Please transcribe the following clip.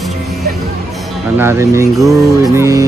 Karena hari Minggu ini.